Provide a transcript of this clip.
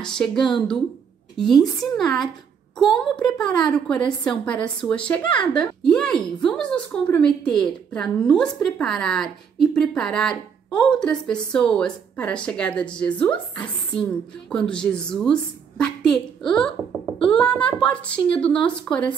Chegando e ensinar como preparar o coração para a sua chegada. E aí, vamos nos comprometer para nos preparar e preparar outras pessoas para a chegada de Jesus? Assim, quando Jesus bater lá na portinha do nosso coração,